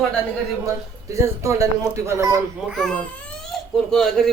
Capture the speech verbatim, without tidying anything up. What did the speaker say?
तोंडाने गरीब म्हण, तुझ्याच तोंडाने मोठीपणा म्हण, मोठं म्हण. कोण कोणा गरीब.